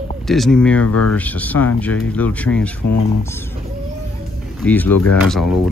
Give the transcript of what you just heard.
Disney Mirrorverse, Sanjay, little Transformers. These little guys all over.